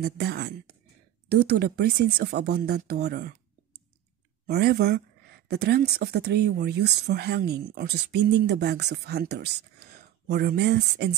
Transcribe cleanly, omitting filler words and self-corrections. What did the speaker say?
Nadaan due to the presence of abundant water. Moreover, the trunks of the tree were used for hanging or suspending the bags of hunters, watermills, and